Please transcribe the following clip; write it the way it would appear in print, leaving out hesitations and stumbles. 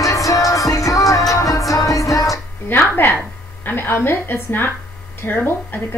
Not bad. I mean, I'll admit it's not terrible. I think